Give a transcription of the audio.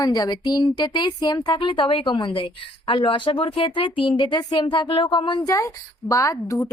যাবে, তিনটেতেই সেম থাকলে তবেই কমন যায়। আর লসাগুর ক্ষেত্রে তিনটেতে সেম থাকলেও কমন যায়, বা দুটো।